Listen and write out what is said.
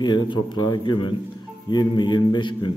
Bir yere toprağa gömün. 20-25 gün.